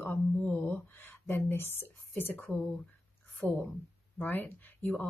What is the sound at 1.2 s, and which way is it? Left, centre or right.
A woman's voice, left.